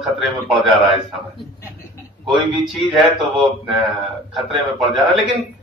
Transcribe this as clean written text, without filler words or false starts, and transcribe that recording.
खतरे में पड़ जा रहा है इस समय। कोई भी चीज है तो वो खतरे में पड़ जा रहा है। लेकिन।